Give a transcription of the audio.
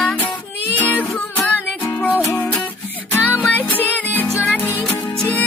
নিয়ে ঘুম অনেক প্রহর, আমায় চেনে জোনাকি।